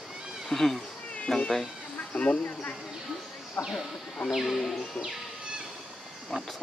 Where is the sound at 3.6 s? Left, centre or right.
Left.